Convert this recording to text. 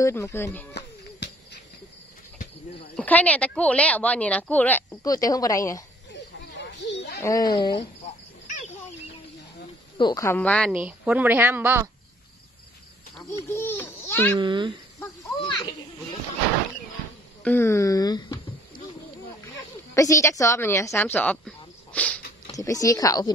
ນ ມື້ຄືນນີ້ ໄຄແນ່ແຕ່ກູ້ແລ້ວບໍ່ນີ້ນະ ກູ້ແລ້ວ ກູ້ແຕ່ເຫິງບໍ່ໄດ້ນີ້. ເອີ ກູ້ຄ່ຳວານນີ້ ຝົນບໍ່ໄດ້ຮຳບໍ່? ໄປສີຈັກສອບອັນນີ້ ສາມສອບ ຊິໄປສີເຂົ້າພີ່